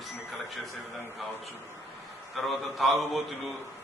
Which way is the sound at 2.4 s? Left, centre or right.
Centre.